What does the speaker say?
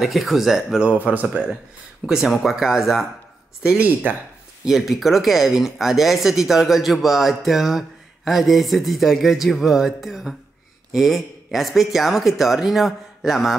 Che cos'è? Ve lo farò sapere. Comunque siamo qua a casa Stelita, io e il piccolo Kevin. Adesso ti tolgo il giubbotto. Adesso ti tolgo il giubbotto. E aspettiamo che tornino la mamma.